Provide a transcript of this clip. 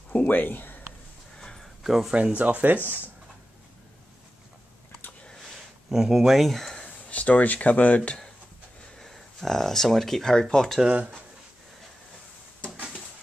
Hallway. Girlfriend's office. More hallway. Storage cupboard. Somewhere to keep Harry Potter.